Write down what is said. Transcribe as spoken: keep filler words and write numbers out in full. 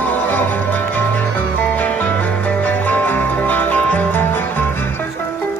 (no speech)